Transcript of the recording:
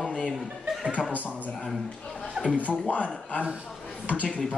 Name a couple songs that I mean, for one, I'm particularly proud.